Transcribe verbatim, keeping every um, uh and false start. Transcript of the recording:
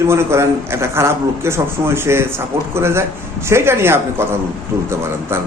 মনে করেন একটা খারাপ লোককে সবসময় সে সাপোর্ট করে যায়, সেইটা নিয়ে আপনি কথা তুলতে পারেন তার।